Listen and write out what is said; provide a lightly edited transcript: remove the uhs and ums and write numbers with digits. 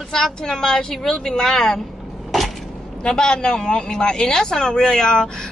Talk to nobody, she really be lying. Nobody don't want me like, and that's on the real, y'all.